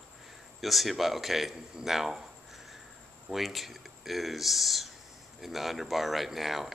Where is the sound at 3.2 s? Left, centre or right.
Centre.